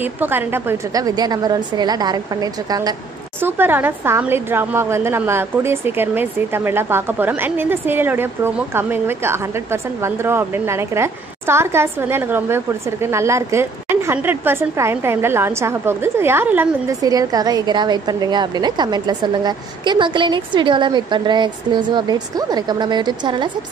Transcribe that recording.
இப்போ கரண்டாக போயிட்டு இருக்க வித்யா நம்பர் 1 சீரியலாக டைரக்ட் பண்ணிட்டு இருக்காங்க. சூப்பரான ஃபேமிலி ட்ராமா வந்து நம்ம கூடிய சீக்கிரமே ஜீ தமிழில் பார்க்க போகிறோம். அண்ட் இந்த சீரியலோடைய promo coming week 100% வந்துடும் அப்படின்னு நினைக்கிறேன். ஸ்டார் காஸ்ட் வந்து எனக்கு ரொம்பவே பிடிச்சிருக்கு, நல்லா இருக்கு. அண்ட் 100% ப்ரைம் டைமில் லான்ச் ஆக போகுது. ஸோ யாரெல்லாம் இந்த சீரியலுக்காக ஈகராக வெயிட் பண்ணுறீங்க அப்படின்னு கமெண்ட்ல சொல்லுங்க. ஓகே மக்களே, நெக்ஸ்ட் வீடியோவில் மீட் பண்ணுறேன். எக்ஸ்க்ளூசிவ் அப்டேட்ஸ்க்கு மறக்காம நம்ம யூடியூப் சேனலை.